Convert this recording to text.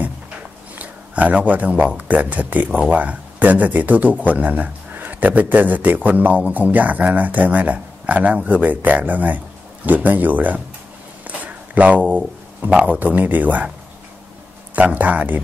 หลวงพ่อถึงบอกเตือนสติบอกว่าเตือนสติทุกๆคนนะแต่ไปเตือนสติคนเมามันคงยากนะใช่ไหมล่ะอันนั้นคือเบรกแตกแล้วไงหยุดไม่อยู่แล้ว เรามาเอาตรงนี้ดีกว่า ตั้งท่าดี